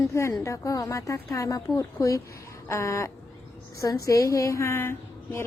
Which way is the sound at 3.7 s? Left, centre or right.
Left.